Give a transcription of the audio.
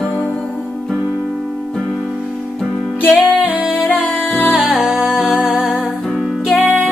Get up, get.